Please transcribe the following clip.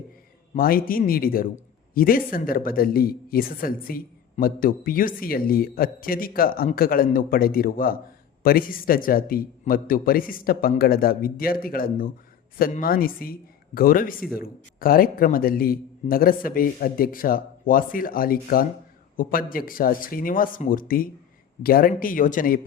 ಮಾಹಿತಿ ನೀಡಿದರು. ಇದೇ ಸಂದರ್ಭದಲ್ಲಿ ಎಸ್ಎಸ್ಎಲ್ಸಿ ಮತ್ತು ಪಿಯುಸಿಯಲ್ಲಿ ಅತ್ಯಧಿಕ ಅಂಕಗಳನ್ನು ಪಡೆದಿರುವ ಪರಿಶಿಷ್ಟ ಜಾತಿ ಮತ್ತು ಪರಿಶಿಷ್ಟ ಪಂಗಡದ ವಿದ್ಯಾರ್ಥಿಗಳನ್ನು ಸನ್ಮಾನಿಸಿ ಗೌರವಿಸಿದರು. ಕಾರ್ಯಕ್ರಮದಲ್ಲಿ ನಗರಸಭೆ ಅಧ್ಯಕ್ಷ ವಾಸಿಲ್ ಅಲಿಖಾನ್, ಉಪಾಧ್ಯಕ್ಷ ಶ್ರೀನಿವಾಸ ಮೂರ್ತಿ, ಗ್ಯಾರಂಟಿ ಯೋಜನೆ.